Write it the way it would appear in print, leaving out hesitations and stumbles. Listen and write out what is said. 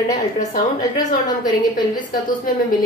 Ultrasound. Ultrasound हम करेंगे pelvis का, तो उसमें हमें मिलेगा।